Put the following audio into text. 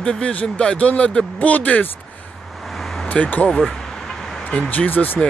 Division die. Don't let the Buddhists take over. In Jesus' name.